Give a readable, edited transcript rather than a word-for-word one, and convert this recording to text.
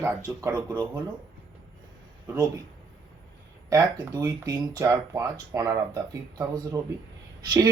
রাজযোগকারক গ্রহ হল Rabi. 1, 2, 3, 4, 5, honour of the fifth house Rabi. সেই।